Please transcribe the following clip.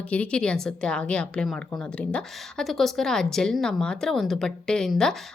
ಕಿರಿಕಿರಿ ಅನಿಸುತ್ತೆ ಹಾಗೆ ಅಪ್ಲೈ ಮಾಡ್ಕೊಳೋದ್ರಿಂದ. ಅದಕ್ಕೋಸ್ಕರ ಆ ಜೆಲ್ನ ಮಾತ್ರ ಒಂದು ಬಟ್ಟೆಯಿಂದ.